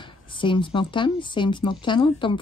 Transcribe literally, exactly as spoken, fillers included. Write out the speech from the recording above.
Same smoke time, same smoke channel. Don't